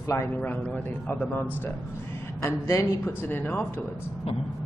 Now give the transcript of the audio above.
Flying around or the other monster. And then he puts it in afterwards.